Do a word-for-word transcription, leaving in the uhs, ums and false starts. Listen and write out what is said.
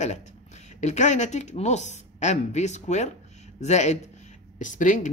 ال kinetic نص m v square زائد spring.